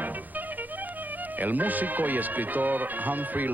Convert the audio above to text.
El músico y escritor Humphrey.